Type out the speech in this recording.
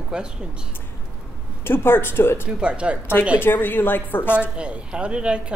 Questions. Two parts to it. Two parts. All right. Part A. Take whichever you like first. Part A. How did I come?